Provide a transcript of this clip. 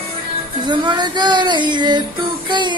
जमण रही रे तू कहीं।